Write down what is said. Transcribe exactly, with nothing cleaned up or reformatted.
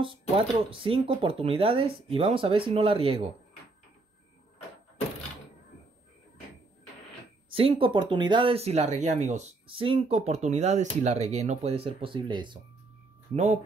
Cuatro, cinco oportunidades y vamos a ver si no la riego. Cinco oportunidades y la regué, amigos. Cinco oportunidades y la regué. No puede ser posible eso. No.